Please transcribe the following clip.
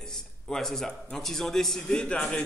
Ouais, c'est ça. Donc, ils ont décidé d'arrêter.